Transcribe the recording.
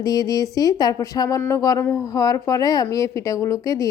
দিয়ে দিয়েছি। তারপর সামান্য গরম হওয়ার পরে আমি এই পিঠাগুলোকে দিয়ে